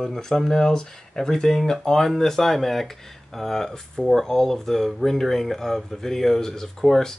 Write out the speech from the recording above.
The thumbnails, everything on this iMac for all of the rendering of the videos is, of course,